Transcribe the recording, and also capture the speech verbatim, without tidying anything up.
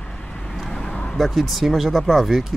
Daqui de cima já dá pra ver que